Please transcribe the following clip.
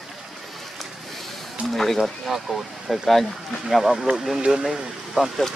មេគាត់ ណាកូន ត្រូវការញ៉ាំអាប់លូតលឿនលឿននេះតន់ចិត្ត។